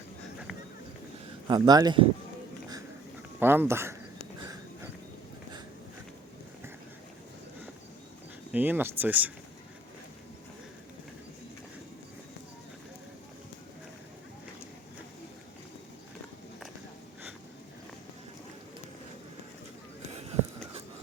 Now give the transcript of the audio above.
А далі панда. І нарцис.